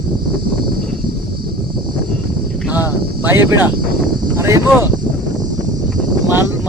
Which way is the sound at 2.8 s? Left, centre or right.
Right.